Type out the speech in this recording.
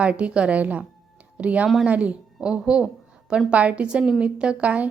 Party करायला. रिया म्हणाली, ओहो, पण पार्टीचं निमित्त काय?